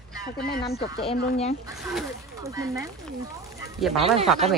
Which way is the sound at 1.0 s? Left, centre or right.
Centre.